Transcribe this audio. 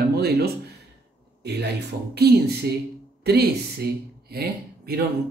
Modelos, el iPhone 15, 13, ¿eh? ¿Vieron?